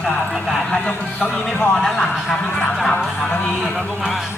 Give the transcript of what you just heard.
ประกาศถ้าเก้าอี้ไม่พอด้านหลังนะครับมีสามตับนะครับเก้าอี้